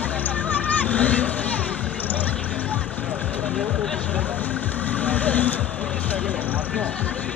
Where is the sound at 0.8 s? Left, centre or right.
Left.